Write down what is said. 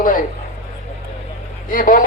ఉన్నాయి. ఈ బహుమతి.